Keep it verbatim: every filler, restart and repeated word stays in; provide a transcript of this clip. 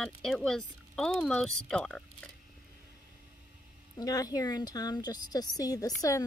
It was almost dark. Got here in time just to see the sun.